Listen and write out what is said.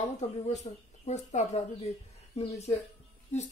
ꯃꯇꯝꯗꯤ ꯋꯦꯁ ꯇꯥꯗ꯭ꯔꯥ? ꯑꯗꯨꯗꯤ ꯅꯨꯃꯤꯠꯁꯦ ꯏꯁ꯫